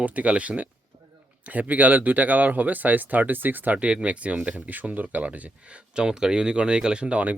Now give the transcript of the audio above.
পরবর্তী কালেকশনে happy colour দুইটা কালার হবে, সাইজ 36, 38 ম্যাক্সিমাম। দেখেন কি সুন্দর কালার, এই যে চমৎকার ইউনিকর্নের এই কালেকশনটা অনেক।